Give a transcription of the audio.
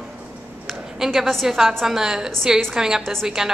And give us your thoughts on the series coming up this weekend.